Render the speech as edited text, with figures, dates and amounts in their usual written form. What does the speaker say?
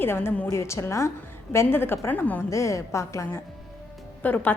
இதை வந்து மூடி வச்சிடலாம். வெந்ததுக்கப்புறம் நம்ம வந்து பார்க்கலாங்க. இப்போ ஒரு 10